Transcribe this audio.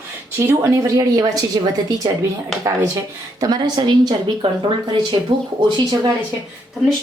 જીરું અને વરિયાળી એવા છે જે વધતી ચરબીને અટકાવે છે, તમારા શરીરની ચરબી કંટ્રોલ કરે છે, ભૂખ ઓછી જગાડે છે, તમને.